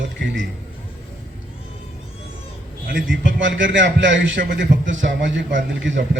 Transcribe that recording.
केली आणि दीपक मानकरने आपल्या आयुष्यामध्ये फक्त सामाजिक बांधिलकी जपण्या.